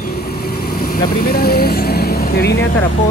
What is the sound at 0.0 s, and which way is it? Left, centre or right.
Vehicle, left.